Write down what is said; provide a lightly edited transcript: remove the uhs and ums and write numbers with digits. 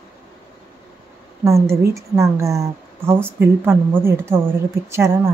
நான் இந்த வீட்டில் நாங்கள் ஹவுஸ் பில்ட் பண்ணும்போது எடுத்த ஒரு ஒரு பிக்சராக நான்.